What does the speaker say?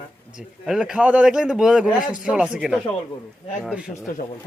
জি, আসলে খাওয়া দাওয়া দেখলে কিন্তু বোঝা যায় গরু সুস্থ সবল আছে কিনা। সুস্থ সবল গরু, একদম সুস্থ সবল।